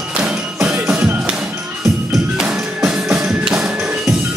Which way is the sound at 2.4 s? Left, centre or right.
Centre.